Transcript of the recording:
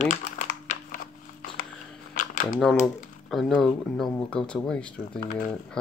And I know none will go to waste with the.